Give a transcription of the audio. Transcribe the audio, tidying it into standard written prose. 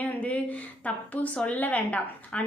வந்து தப்பு சொல்ல வேண்டாம்.